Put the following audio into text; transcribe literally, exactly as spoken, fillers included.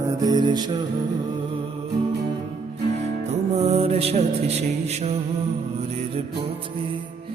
শহর, তোমার সাথে সেই শহরের পথে।